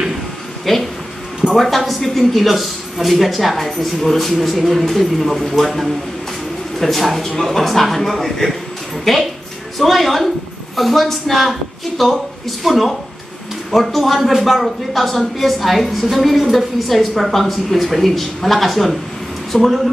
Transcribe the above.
Okay? Our tank is 15 kilos. Mabigat siya kahit na siguro sino sa inyo dito hindi na mabubuhat ng persahan ito. Okay? So ngayon, pag once na ito is puno, or 200 bar or 3,000 PSI, so the meaning of the PSI is per pound sequence per inch. Malakas yun. So